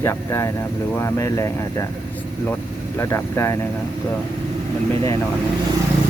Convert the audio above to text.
จับได้นะครับ หรือว่าแม่แรงอาจจะ ลดระดับได้นะครับ ก็มันไม่แน่นอนนะ